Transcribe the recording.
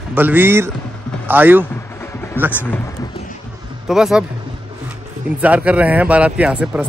बलवीर, आयु, लक्ष्मी। तो बस अब इंतज़ार कर रहे हैं बारात के यहाँ से।